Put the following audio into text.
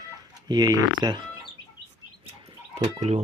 Є яйце проклюнуте.